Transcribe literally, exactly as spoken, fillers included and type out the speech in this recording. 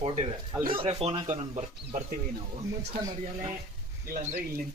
Fort ಇದೆ. ಅಲ್ಲಿ ಬಿಟ್ರೆ ಫೋನ್ ಹಾಕೋ, ನಾನು ಬರ್ ಬರ್ತೀವಿ ನಾವು. ಮುಚ್ಕೊಂಡ್ ನಡಿಯಲೆ. ಇಲ್ಲಾಂದ್ರೆ ಇಲ್ಲಿ.